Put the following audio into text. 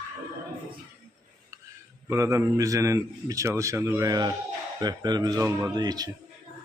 Burada müzenin bir çalışanı veya rehberimiz olmadığı için.